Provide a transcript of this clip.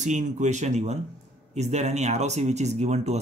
See in question even, is there any ROC which is given to us?